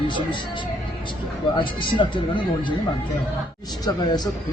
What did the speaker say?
예수님 아직도 신학자들 간에 논쟁이 많대요. 십자가에서.